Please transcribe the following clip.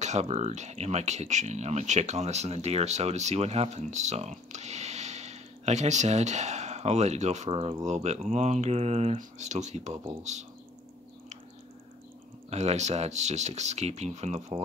Cupboard in my kitchen. I'm going to check on this in a day or so to see what happens. So, like I said, I'll let it go for a little bit longer. Still see bubbles. As I said, it's just escaping from the full.